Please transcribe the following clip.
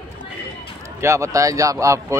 क्या बताएं जब आपको।